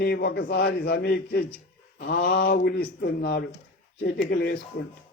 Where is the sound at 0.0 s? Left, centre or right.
Left.